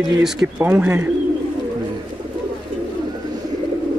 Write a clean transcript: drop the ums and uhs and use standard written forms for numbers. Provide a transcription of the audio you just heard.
जी इसके पाँव हैं।